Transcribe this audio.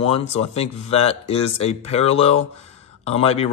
So I think that is a parallel. I might be